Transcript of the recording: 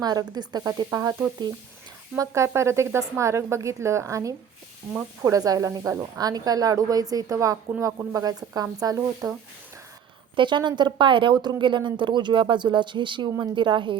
स्मारक दिसतं का ते पाहत होती. मग काय, परत एकदा स्मारक बघितलं आणि मग पुढं जायला निघालो. आणि काय, लाडूबाईचं इथं वाकून वाकून बघायचं काम चालू होतं. त्याच्यानंतर पायऱ्या उतरून गेल्यानंतर उजव्या बाजूलाच हे शिवमंदिर आहे.